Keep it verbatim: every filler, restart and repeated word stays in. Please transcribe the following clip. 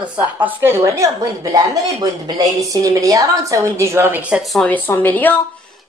صح parce que دوالي بويند بالعمري بويند بالليلي سيني مليار نساوي des joueurs avec sept cents huit cents millions.